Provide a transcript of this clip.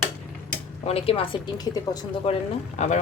অনেকে মাছের ডিম খেতে পছন্দ করেন না, আবার।